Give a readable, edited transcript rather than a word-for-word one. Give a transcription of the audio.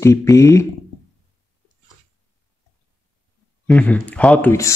Տիպի հատույց։